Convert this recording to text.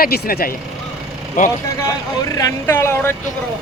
കിസ്ന ചായ. ഒരു രണ്ടാളവിടെ.